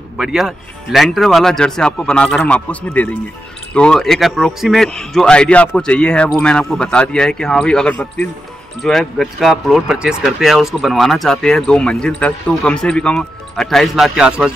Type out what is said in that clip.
बढ़िया लेंटर वाला जड़ से आपको बनाकर हम आपको उसमें दे देंगे। तो एक अप्रोक्सीमेट जो आइडिया आपको चाहिए है वो मैंने आपको बता दिया है कि हाँ भाई, अगर 32 जो है गज का प्लॉट परचेस करते हैं और उसको बनवाना चाहते हैं 2 मंजिल तक, तो कम से भी कम 28 लाख के आसपास।